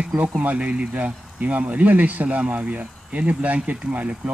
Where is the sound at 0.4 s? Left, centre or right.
Right.